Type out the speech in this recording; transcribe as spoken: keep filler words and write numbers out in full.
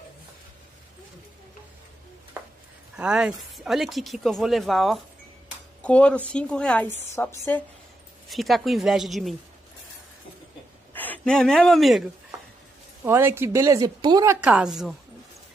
Ai, olha aqui que que eu vou levar, ó. Couro, cinco reais. Só pra você ficar com inveja de mim. Não é mesmo, amigo? Olha que belezinha. Por acaso.